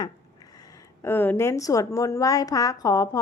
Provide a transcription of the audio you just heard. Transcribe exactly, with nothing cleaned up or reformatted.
ๆ เออเน้นสวดมนต์ไหว้พระขอพ